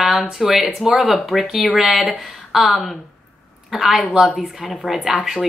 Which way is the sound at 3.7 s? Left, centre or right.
Centre.